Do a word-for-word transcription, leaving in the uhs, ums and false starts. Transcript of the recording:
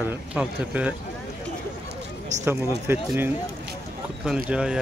Maltepe İstanbul'un fethinin kutlanacağı yer.